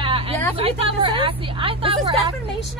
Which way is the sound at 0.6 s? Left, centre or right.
Centre.